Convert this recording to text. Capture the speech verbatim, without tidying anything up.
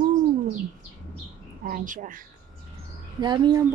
Ayan siya. Dami niyang.